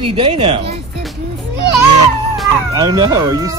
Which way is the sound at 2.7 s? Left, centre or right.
Centre.